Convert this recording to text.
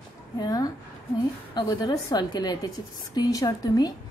ह्या मी अगोदरच सॉल्व केलं आहे, त्याचे स्क्रीनशॉट तुम्ही.